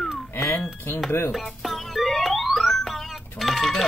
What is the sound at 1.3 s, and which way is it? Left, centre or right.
Music, centre.